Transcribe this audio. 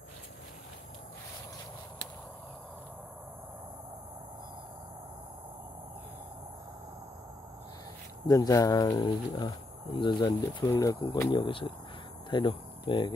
Dần dần địa phương cũng có nhiều cái sự thay đổi về.